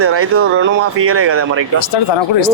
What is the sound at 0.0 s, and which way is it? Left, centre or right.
Speech, right.